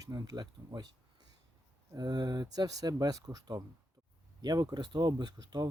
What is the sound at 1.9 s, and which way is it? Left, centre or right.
Speech, right.